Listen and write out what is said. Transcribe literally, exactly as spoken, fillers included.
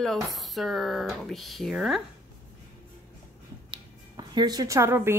Closer over here. Here's your charro bean.